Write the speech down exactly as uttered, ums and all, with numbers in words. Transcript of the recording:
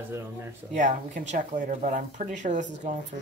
It on there, so. Yeah, we can check later, but I'm pretty sure this is going through.